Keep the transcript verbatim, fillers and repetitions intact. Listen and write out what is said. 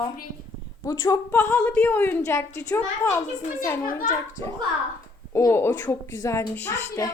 Bu çok pahalı bir oyuncakçı. Çok pahalısın sen oyuncakçı. O, o çok güzelmiş işte.